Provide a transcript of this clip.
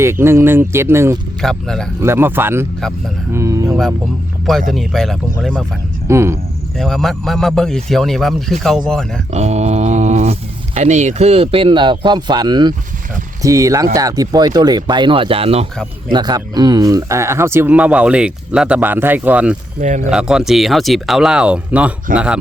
ข 1171 ครับนั่นแหละ แล้วมาฝัน ครับนั่นแหละ ยังว่าผมปล่อยตัวนี้ไปล่ะผมก็เลยมาฝัน แต่ว่ามาเบิ่งอีกเสียวนี่ว่ามันคือเก่าบ่นะ อ๋ออันนี้คือเป็นความฝัน ครับ ที่หลังจากที่ปล่อยตัวเลขไปเนาะอาจารย์เนาะ ครับ นะครับเฮาสิมาเว้าเลขรัฐบาลไทยก่อน แม่น ก่อนที่เฮาสิเอาเล่าวเนาะนะครับ